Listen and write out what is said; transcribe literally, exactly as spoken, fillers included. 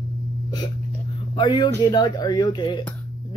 Are you okay, dog? Are you okay?